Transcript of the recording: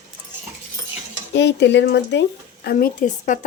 এই তেলের মধ্যেই আমি তেজপাতা।